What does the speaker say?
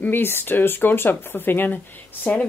Mest skånsomt for fingrene. Særligt.